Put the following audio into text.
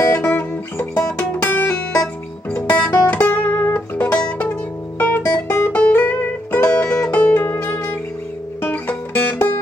(no speech)